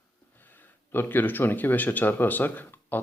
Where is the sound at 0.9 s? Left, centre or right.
Left.